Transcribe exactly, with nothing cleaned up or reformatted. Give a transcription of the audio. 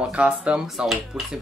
Custom sau pur și simplu.